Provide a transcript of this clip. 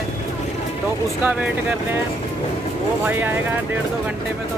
तो उसका वेट कर रहे हैं। वो भाई आएगा 1.5-2 घंटे में। तो।